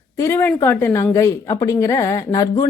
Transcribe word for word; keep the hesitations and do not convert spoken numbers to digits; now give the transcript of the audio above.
திருவெண்காட்டு நங்கை அப்படிங்கிற நற்குண.